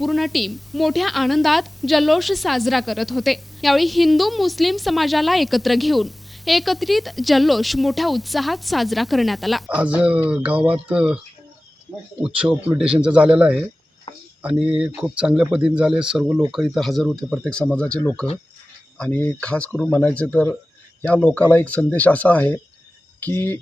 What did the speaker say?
पूर्ण टीम मोठ्या आनंदात जल्लोष साजरा करत होते. यावेळी हिंदू मुस्लिम समाजाला एकत्र घेऊन एकत्रित जल्लोष मोठ्या उत्साहात साजरा करण्यात आला. आज गावात उत्सव पोलीस स्टेशनचा झालेला आहे आणि खूप चांगल्या पद्धतीने झाले. सर्व लोक इथं हजर होते, प्रत्येक समाजाचे लोक. आणि खास करून म्हणायचं तर या लोकाला एक संदेश असा आहे की.